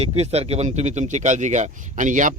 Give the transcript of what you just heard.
21 तारखेपर्यंत तुम्ही तुमची काळजी घ्या आणि या.